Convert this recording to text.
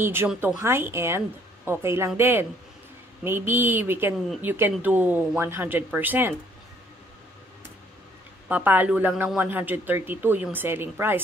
Medium to high end, okay lang din. Maybe you can do 100%. Papalo lang ng 132 yung selling price.